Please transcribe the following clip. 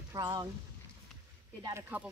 Prong. Did that a couple